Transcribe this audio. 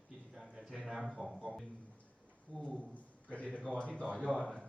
กิจการการใช้น้ำของกองเป็น ผู้เกษตรกรที่ต่อยอดนะ